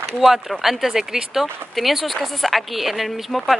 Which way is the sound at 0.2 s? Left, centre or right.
Centre.